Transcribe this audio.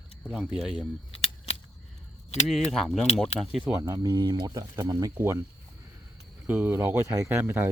ฝรั่ง PRM พี่ถามเรื่องมดนะที่สวนนะมีมดอะแต่มันไม่กวน คือเราก็ใช้แค่เมทา